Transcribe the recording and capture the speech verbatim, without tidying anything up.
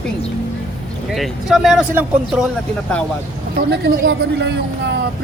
Okay. So meron silang control na tinatawag. Attorney, kinukuha ba nila yung ah,